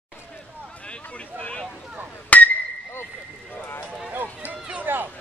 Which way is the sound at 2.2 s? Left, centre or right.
Left.